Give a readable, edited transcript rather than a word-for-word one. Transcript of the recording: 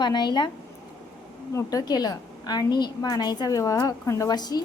बाणाईला मोठं केलं आणि बाणाईचा विवाह खंडोबाशी.